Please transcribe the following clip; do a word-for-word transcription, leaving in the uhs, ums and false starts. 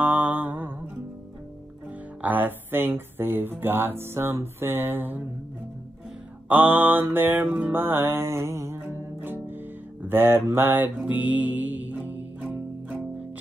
I think they've got something on their mind that might be.